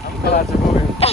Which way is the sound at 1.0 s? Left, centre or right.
Left.